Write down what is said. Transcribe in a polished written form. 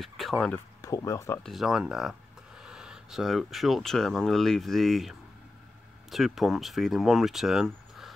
Kind of put me off that design now. So short term, I'm going to leave the two pumps feeding one return.